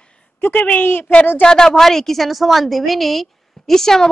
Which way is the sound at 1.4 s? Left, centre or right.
Centre.